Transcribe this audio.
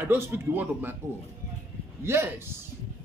I don't speak the word of my own. Yes.